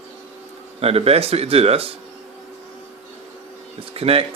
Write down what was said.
Now the best way to do this is connect